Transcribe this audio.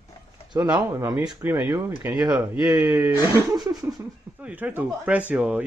So now when mommy scream at you, you can hear her. Yay! So you try to press your